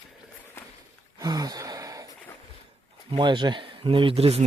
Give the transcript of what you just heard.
Майже не відрізнити.